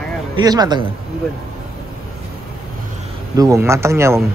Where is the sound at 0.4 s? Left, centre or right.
Centre.